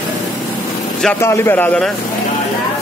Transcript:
Já tá liberada, né?